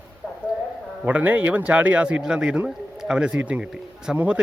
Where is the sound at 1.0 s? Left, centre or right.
Right.